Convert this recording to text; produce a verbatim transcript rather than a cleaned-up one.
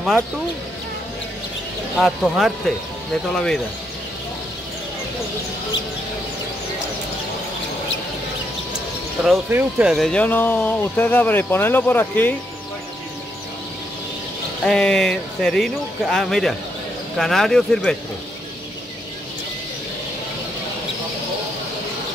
Matu Astojarte de toda la vida. Traducid ustedes, yo no. Ustedes sabréis ponerlo por aquí. Eh, Cerino, ah, mira, Canario Silvestre.